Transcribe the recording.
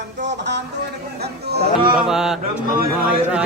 భవ బ్రహ్మాయురా.